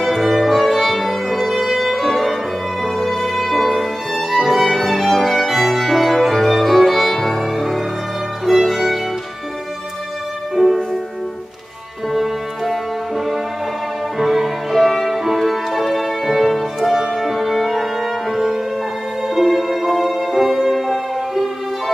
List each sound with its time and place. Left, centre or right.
0.0 s music: centre
1.5 s violin: centre
3.3 s music: centre
10.5 s music: centre
12.1 s music: centre
14.1 s music: centre
17.1 s music: centre